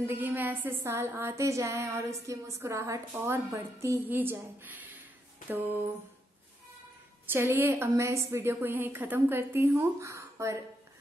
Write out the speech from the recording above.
ज़िंदगी में ऐसे साल आते जाएं और उसकी मुस्कुराहट और बढ़ती ही जाए। तो चलिए अब मैं इस वीडियो को यहीं ख़त्म करती हूँ और।